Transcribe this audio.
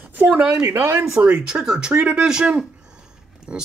$4.99 for a Trick or Treat edition? This